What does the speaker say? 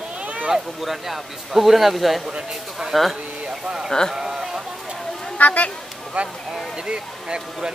Kebetulan kuburannya habis, Pak. Kuburan habis, Pak, ya? Kuburannya itu kayak dari apa? Hah? Apa? Ate. Bukan, jadi kayak kuburan.